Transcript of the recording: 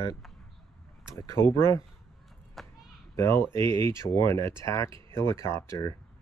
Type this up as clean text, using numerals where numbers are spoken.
A Cobra Bell AH-1 attack helicopter.